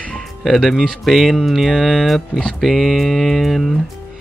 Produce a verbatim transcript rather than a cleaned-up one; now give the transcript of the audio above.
Ada Miss Pain ya, Miss Pain.